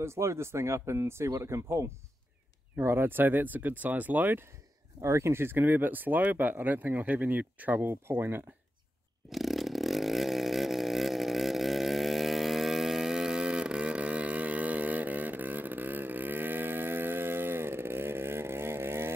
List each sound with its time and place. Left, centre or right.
0.0 s speech: right
5.0 s speech: right
9.3 s vehicle: centre; by 19.1 s right